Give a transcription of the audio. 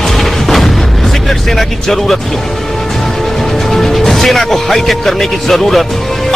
Secret सेना की जरूरत क्यों? सेना को हाईटेक करने की जरूरत।